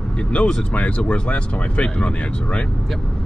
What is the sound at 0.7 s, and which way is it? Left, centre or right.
Speech, left.